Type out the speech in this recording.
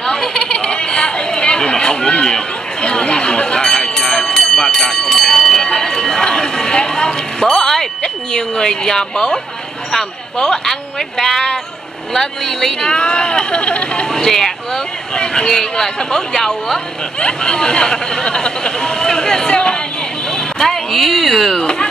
Đó. Nhưng mà không uống nhiều, uống một chai, hai chai, ba chai, ok. Bố ơi, rất nhiều người nhờ bố. À, bố ăn với ba lovely lady. Trẻ luôn. Nghe là sao bố giàu á. Ew.